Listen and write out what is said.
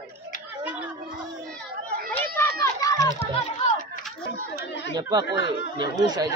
Nyapa ko nyang usai.